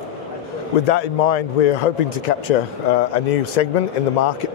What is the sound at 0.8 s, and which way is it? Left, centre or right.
A man's voice, left.